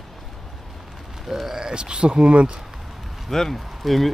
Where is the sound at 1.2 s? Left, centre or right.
Centre.